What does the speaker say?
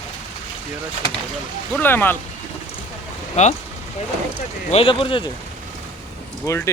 1300 रुपये. कुठला आहे माल? हा, वैजापूरच्याच आहे. गोल्टी.